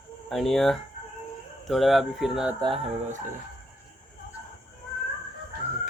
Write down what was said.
आणि थोडा वेळ आम्ही फिरणार आता. हे बघा बसलेलं.